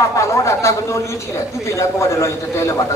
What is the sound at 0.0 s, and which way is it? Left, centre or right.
A man's voice, left.